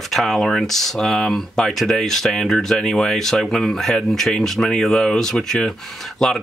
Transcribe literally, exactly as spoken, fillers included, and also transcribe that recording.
Tolerance um, by today's standards anyway, so I went ahead and changed many of those, which uh, a lot of